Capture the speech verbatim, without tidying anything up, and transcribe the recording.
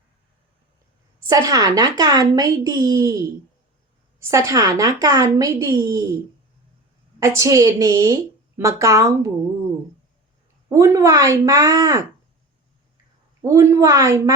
สถานการณ์ไม่ดี สถานการณ์ไม่ดี အခြေအနေမကောင်းဘူး วุ่นวายมาก วุ่นวาย